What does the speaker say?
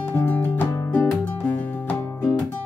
(no speech)